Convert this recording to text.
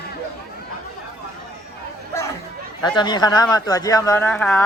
เราจะมีคณะมาตรวจเยี่ยมแล้วนะคะ